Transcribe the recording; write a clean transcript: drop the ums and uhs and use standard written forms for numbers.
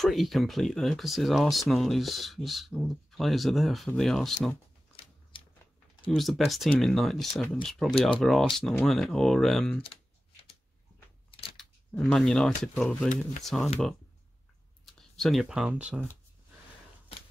Pretty complete though, because there's Arsenal. All the players are there for the Arsenal. Who was the best team in '97? It's probably either Arsenal, wasn't it, or Man United probably at the time. But it's only £1, so.